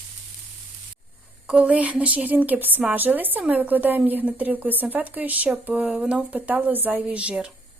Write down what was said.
Коли наші грінки обсмажилися, ми викладаємо їх на тарілку із салфеткою, щоб воно впитало зайвий жир.